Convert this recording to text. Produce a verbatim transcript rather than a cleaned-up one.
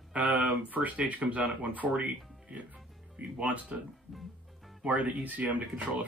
Um, first stage comes on at one forty. If he wants to wire the E C M to control the